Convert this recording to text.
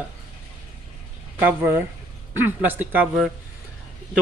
cover, plastic cover.